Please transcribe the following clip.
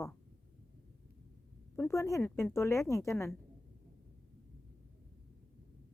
เพื่อนๆ เห็นเป็นตัวเลขหยังจ้ะนั่น